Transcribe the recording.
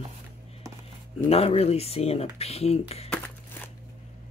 Not really seeing a pink.